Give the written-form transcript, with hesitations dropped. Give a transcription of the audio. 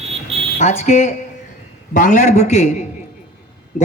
আজকে বাংলার বুকে।